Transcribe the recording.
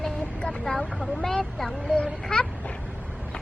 กระเป๋าของแม่2 เดือนครับ